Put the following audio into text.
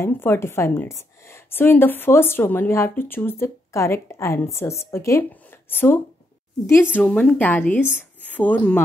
45 minutes. So in the first Roman, we have to choose the correct answers. Okay, so this Roman carries 4 marks.